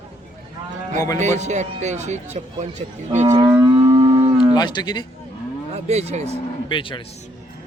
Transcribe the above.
Mobile number? 88 88563642. Last किती? हा, 42. 42.